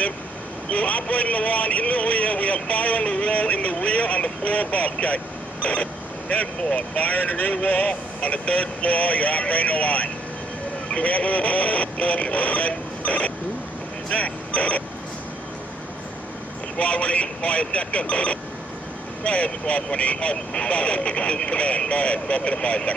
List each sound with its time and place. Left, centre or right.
0.7 s a man's voice: left
14.0 s vehicle: left
16.7 s a man's voice: left